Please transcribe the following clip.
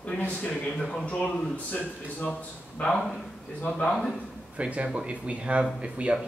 What do you mean scaling? If the control set is not bounded? For example, if we